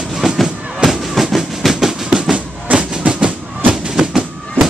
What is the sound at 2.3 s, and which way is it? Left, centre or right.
Music, right.